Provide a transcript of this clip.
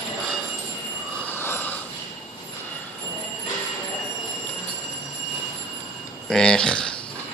Eh.